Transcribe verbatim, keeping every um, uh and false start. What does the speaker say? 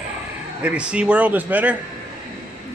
Maybe SeaWorld is better?